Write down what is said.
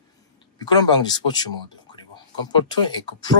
미끄럼 방지 스포츠 모드, 그리고 Comfort, Eco, Pro.